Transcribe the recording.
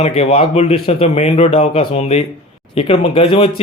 మనకి walkable distance main road అవకాశం ఉంది. ఇక్కడ గజం వచ్చి.